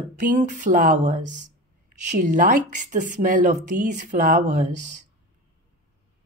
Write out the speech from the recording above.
Pink flowers. She likes the smell of these flowers.